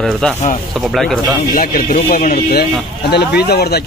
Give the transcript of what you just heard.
ಇರುತ್ತಾ? ಸ್ವಲ್ಪ ಬ್ಲ್ಯಾಕ್ ಇರುತ್ತಾ? ಬ್ಲ್ಯಾಕ್ ಇರುತ್ತೆ, ರೂಪಾಯಿ ಬಣ್ಣ ಇರುತ್ತೆ. ಅದೆಲ್ಲ ಬೀಜ ಹೊಡೆದಾಕಿ.